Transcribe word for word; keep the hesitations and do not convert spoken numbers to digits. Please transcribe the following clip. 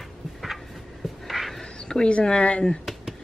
Squeezing that and